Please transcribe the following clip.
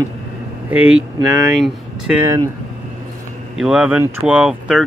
8, 9, 10, 11, 12,